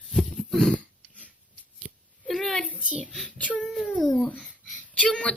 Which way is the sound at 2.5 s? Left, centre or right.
Left.